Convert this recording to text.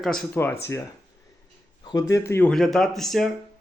Така ситуація. Ходити і оглядатися.